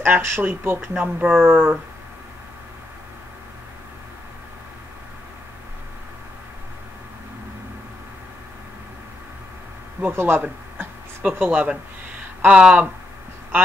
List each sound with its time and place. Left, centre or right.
0.0 s speech: right
10.1 s speech: right
12.4 s speech: centre